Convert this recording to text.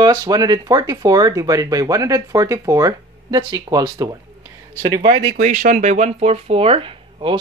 Because 144 divided by 144, that's equals to 1. So divide the equation by 144.